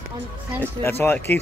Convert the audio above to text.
That's all it keeps.